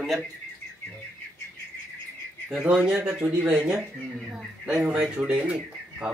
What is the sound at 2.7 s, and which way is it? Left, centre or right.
Speech, centre.